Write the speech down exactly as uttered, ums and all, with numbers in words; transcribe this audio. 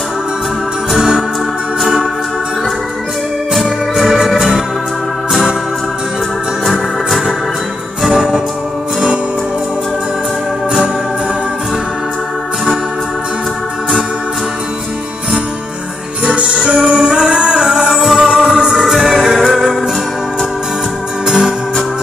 I hitched a ride, I was a beggar.